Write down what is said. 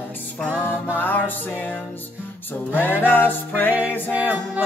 Us from our sins. So let us praise him.